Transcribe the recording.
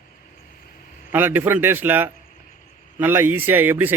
நல்லா டிஃப்ரெண்ட் டேஸ்ட்டில் நல்லா ஈஸியாக எப்படி.